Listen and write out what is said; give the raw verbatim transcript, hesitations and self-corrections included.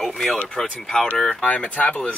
Oatmeal or protein powder. My metabolism